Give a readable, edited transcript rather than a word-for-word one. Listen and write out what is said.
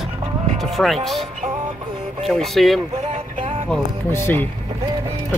To Frank's. Can we see him? Oh, can we see?